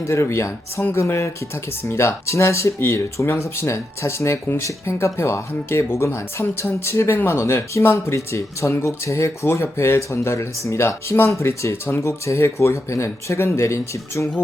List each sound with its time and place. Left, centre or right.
0.0 s speech: left